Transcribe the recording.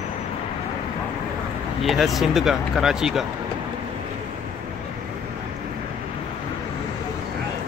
ये है सिंध का, कराची का।